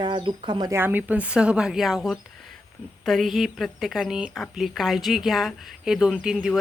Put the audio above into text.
दुःखामध्ये आम्ही पण सहभागी आहोत. तरीही प्रत्येकाने आपली काळजी घ्या. हे 2-3 दिवस.